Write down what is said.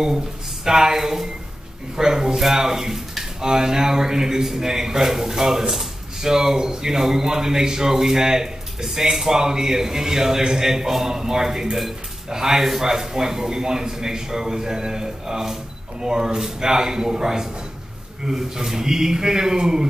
Style, incredible value. Now we're introducing the incredible color. So, we wanted to make sure we had the same quality as any other headphone on the market, the higher price point, but we wanted to make sure it was at a more valuable price point. 그 저기 이 Incredible.